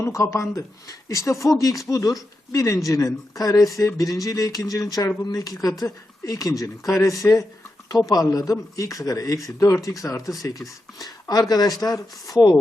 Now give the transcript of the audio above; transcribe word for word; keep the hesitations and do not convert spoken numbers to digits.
Kapandı. İşte F O G X budur. Birincinin karesi, birinci ile ikincinin çarpımının iki katı, ikincinin karesi. Toparladım. X kare eksi dört x artı sekiz. Arkadaşlar, F O